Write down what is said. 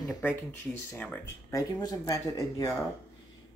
A bacon cheese sandwich. Bacon was invented in Europe.